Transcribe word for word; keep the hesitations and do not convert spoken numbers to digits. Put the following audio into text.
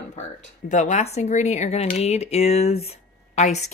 Part. The last ingredient you're gonna need is ice